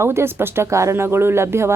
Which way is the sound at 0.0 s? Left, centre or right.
Right.